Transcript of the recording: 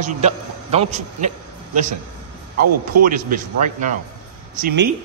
You don't you, listen, I will pull this bitch right now. See me?